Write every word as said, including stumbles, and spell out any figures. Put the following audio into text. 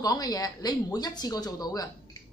講嘅嘢，你唔會一次過做到嘅。